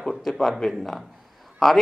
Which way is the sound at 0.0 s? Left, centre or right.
Centre.